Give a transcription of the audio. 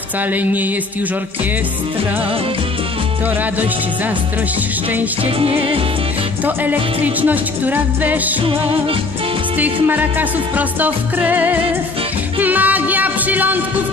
Wcale nie jest już orkiestra, to radość, zazdrość, szczęście, gniew, to elektryczność, która weszła z tych marakasów prosto w krew. Magia przylądków.